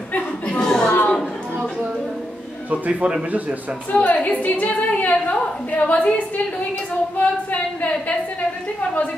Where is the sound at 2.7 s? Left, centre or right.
Right.